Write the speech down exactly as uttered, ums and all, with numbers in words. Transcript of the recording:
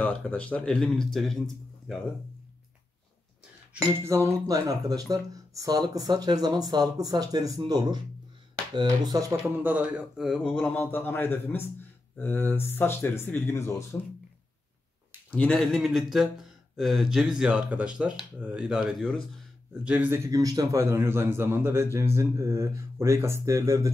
Arkadaşlar. elli mililitre bir Hint yağı. Şunu hiçbir zaman unutmayın arkadaşlar. Sağlıklı saç her zaman sağlıklı saç derisinde olur. Ee, bu saç bakımında da e, uygulamada ana hedefimiz e, saç derisi, bilginiz olsun. Yine elli mililitre e, ceviz yağı arkadaşlar e, ilave ediyoruz. Cevizdeki gümüşten faydalanıyoruz aynı zamanda ve cevizin e, oleik asit değerleri de